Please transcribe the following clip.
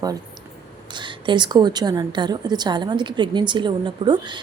తెలుసుకోవచ్చు అని అంటారు. అయితే చాలామందికి ప్రెగ్నెన్సీలో ఉన్నప్పుడు.